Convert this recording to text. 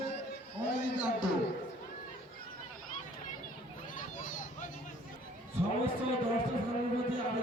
অরিজিৎ আড্ডু। সমস্ত দর্শক প্রতি।